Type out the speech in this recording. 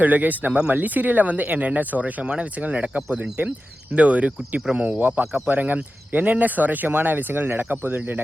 Hello guys, நம்ம மல்லி சீரியலில் வந்து என்னென்ன சுவாரஸ்யமான விஷயங்கள் நடக்க போகுதுன்ட்டு இந்த ஒரு குட்டி ப்ரமோவாக பார்க்க போகிறேங்க. என்னென்ன சுவாரஸ்யமான விஷயங்கள் நடக்க போகுதுன்ட்டு.